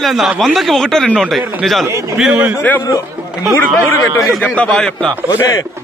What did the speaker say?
100కి ఒకటో రెండు ఉంటాయి నిజాలు. మీరు మూడు మూడు పెట్టు, నేను చెప్తా, బాగా చెప్తా.